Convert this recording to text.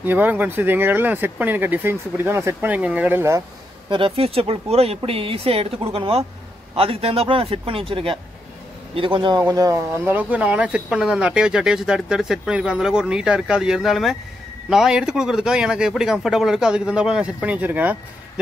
இங்கே பாருங்க ஃப்ரெண்ட்ஸ், இது எங்கள் கடையில் நான் செட் பண்ணியிருக்க டிசைன்ஸ் இப்படி தான் நான் செட் பண்ணியிருக்கேன். எங்கள் கடையில் இந்த ரெஃப்யூஸ் செப்பல் பூரா எப்படி ஈஸியாக எடுத்து கொடுக்கணுமோ அதுக்கு தகுந்தாப்புல நான் செட் பண்ணி வச்சுருக்கேன். இது கொஞ்சம் கொஞ்சம் அந்தளவுக்கு நானே செட் பண்ணது, அந்த அட்டையை வச்சு தடுத்து தடுத்து செட் பண்ணியிருப்பேன். அந்தளவுக்கு ஒரு நீட்டாக இருக்காது. இருந்தாலுமே நான் எடுத்து கொடுக்குறதுக்காக எனக்கு எப்படி கம்ஃபர்டபுள் இருக்கோ அதுக்கு தகுந்தாப்புல நான் செட் பண்ணி வச்சுருக்கேன்.